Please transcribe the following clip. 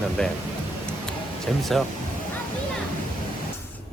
했는데 재밌어요.